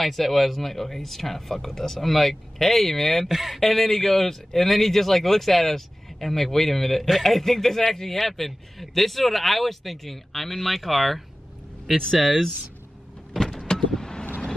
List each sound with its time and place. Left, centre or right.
0.0 s a man's voice: centre
3.3 s speech: centre
3.5 s a man's voice: centre
13.5 s vehicle: centre